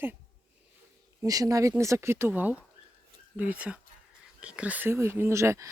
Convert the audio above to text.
Він ще навіть не заквітував. Дивіться, який красивий. Він уже.